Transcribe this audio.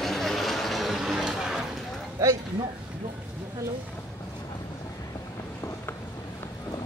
Hey, no, no, no. Hello.